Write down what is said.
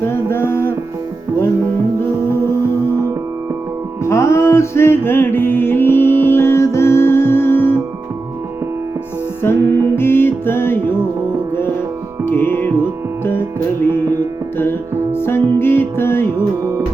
ಸದಾ ಒಂದು. ಭಾಷೆ ಗಡಿಯಿಲ್ಲದ ಸಂಗೀತ ಯೋಗ ಕೇಳುತ್ತ ಕಲಿಯುತ್ತ ಸಂಗೀತ ಯೋಗ.